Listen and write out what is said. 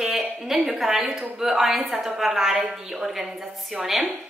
Nel mio canale YouTube ho iniziato a parlare di organizzazione.